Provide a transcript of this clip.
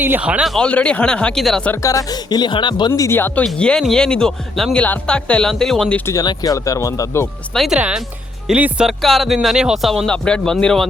ಇಲ್ಲಿ ಹಣ ಆಲ್ರೆಡಿ ಹಣ ಹಾಕಿದಾರ ಸರ್ಕಾರ, ಇಲ್ಲಿ ಹಣ ಬಂದಿದೆಯಾ ಅಥವಾ ಏನಿದು ನಮಗೆಲ್ಲ ಅರ್ಥ ಆಗ್ತಾ ಇಲ್ಲ ಅಂತ ಇಲ್ಲಿ ಒಂದಿಷ್ಟು ಜನ ಕೇಳ್ತಾ ಇರುವಂಥದ್ದು. ಸ್ನೇಹಿತರೆ, ಇಲ್ಲಿ ಸರ್ಕಾರದಿಂದನೇ ಹೊಸ ಒಂದು ಅಪ್ಡೇಟ್ ಬಂದಿರುವಂಥ.